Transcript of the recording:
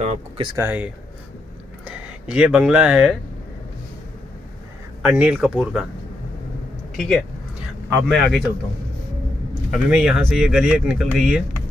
आपको किसका है ये बंगला है अनिल कपूर का, ठीक है। अब मैं आगे चलता हूँ। अभी मैं यहाँ से ये गली एक निकल गई है।